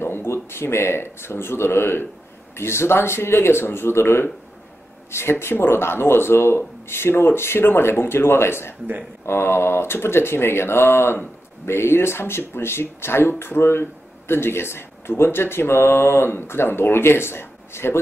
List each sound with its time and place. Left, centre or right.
0.0 s speech: left